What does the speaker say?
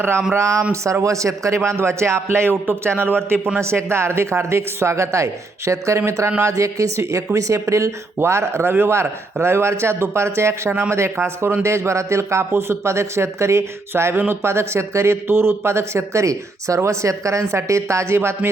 राम राम सर्व शेतकरी बांधवाचे आपल्या यूट्यूब चॅनलवरती पुन्हा एकदा हार्दिक हार्दिक स्वागत आहे. शेतकरी मित्रांनो, आज 21 एप्रिल, वार रविवार. रविवारच्या दुपारच्या या क्षणामध्ये खास करून देशभरातील कापूस उत्पादक शेतकरी, सोयाबीन उत्पादक शेतकरी, तूर उत्पादक शेतकरी, सर्व शेतकऱ्यांसाठी ताजी बातमी.